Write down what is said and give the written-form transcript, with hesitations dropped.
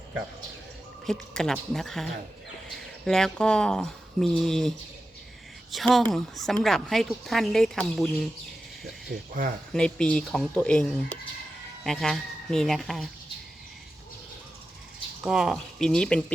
กับ เพชรกลับนะคะ แล้วก็มีช่องสำหรับให้ทุกท่านได้ทำบุญ ผูกผ้า ในปีของตัวเองนะคะ นี่นะคะ ก็ปีนี้เป็นปี